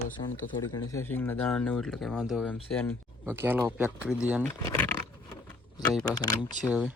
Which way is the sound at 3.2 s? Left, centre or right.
Centre.